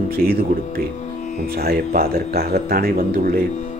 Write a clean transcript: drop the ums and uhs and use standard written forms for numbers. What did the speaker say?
செய்து கொடுப்பேன். உன் சாயப்பா அதற்காகத்தானே வந்துள்ளேன்.